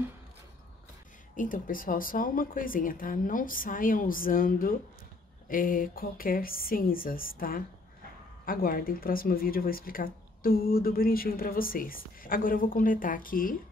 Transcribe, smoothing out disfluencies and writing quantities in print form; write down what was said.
Então, pessoal, só uma coisinha, tá? Não saiam usando qualquer cinzas, tá? Aguardem, no próximo vídeo eu vou explicar tudo bonitinho pra vocês. Agora eu vou completar aqui.